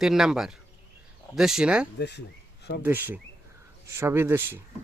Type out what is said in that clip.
3 number. দেশি না? দেশি, সব দেশি, সবই দেশি।